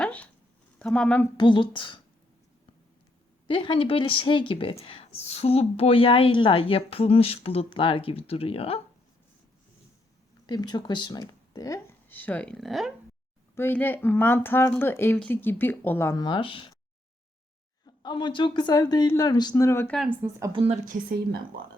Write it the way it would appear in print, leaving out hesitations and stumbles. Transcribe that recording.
Tamamen bulut. Ve hani böyle şey gibi sulu boyayla yapılmış bulutlar gibi duruyor. Benim çok hoşuma gitti. Şöyle. Böyle mantarlı evli gibi olan var. Ama çok güzel değiller mi? Şunlara bakar mısınız? Aa, bunları keseyim ben bu arada.